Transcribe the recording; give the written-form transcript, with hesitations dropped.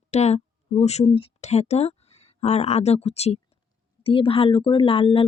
একটা রসুন থেতা আর আদা কুচি দিয়ে ভালো করে লাল লাল।